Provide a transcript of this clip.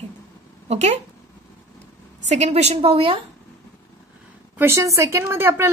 Okay, second question पाहूया. Question second मध्ये आपल्याला.